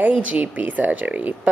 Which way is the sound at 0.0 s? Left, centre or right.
Right.